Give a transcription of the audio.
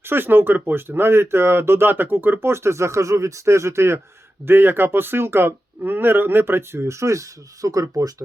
Щось на Укрпошті. Навіть додаток Укрпошти захожу відстежити, де яка посилка, не працює. Щось з Укрпоштою.